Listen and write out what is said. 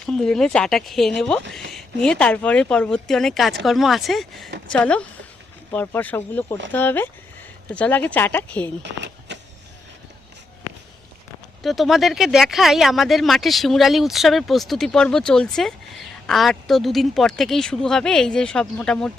দুজনে চাটা খেয়ে নেব, নিয়ে তারপরে পরবর্তী অনেক কাজকর্ম আছে, চলো পরপর সবগুলো করতে হবে। তো চলো আগে চাটা খেয়ে নিই। তো তোমাদেরকে দেখাই আমাদের মাঠে শিমুরালী উৎসবের প্রস্তুতি পর্ব চলছে, আর তো দুদিন পর থেকেই শুরু হবে। এই যে সব মোটামুটি।